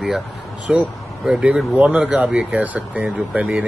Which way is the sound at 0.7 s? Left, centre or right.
Centre.